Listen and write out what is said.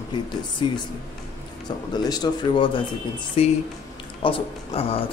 Complete this seriously. So the list of rewards, as you can see. Also,